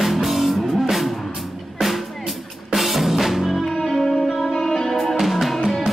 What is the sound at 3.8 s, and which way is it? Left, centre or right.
Music, centre.